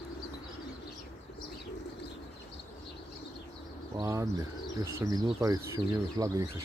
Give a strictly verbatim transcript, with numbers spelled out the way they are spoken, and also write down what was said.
Ładnie. Jeszcze minuta i ściągniemy flagę, niech się